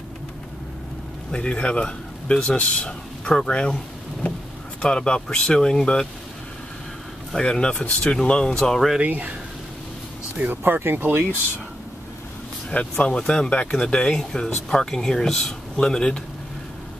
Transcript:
They do have a business program I've thought about pursuing, but I got enough in student loans already. See the parking police. Had fun with them back in the day because parking here is limited.